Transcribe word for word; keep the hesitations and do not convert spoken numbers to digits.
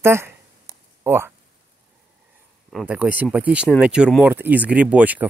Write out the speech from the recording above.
О! Вот такой симпатичный натюрморт из грибочков.